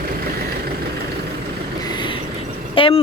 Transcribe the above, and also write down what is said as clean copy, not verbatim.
M.